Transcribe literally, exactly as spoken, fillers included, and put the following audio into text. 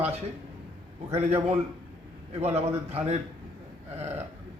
আছে। ওখানে যেমন এবার আমাদের ধানের।